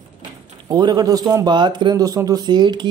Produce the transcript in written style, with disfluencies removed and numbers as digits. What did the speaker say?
और अगर दोस्तों हम बात करें दोस्तों तो सेठ की।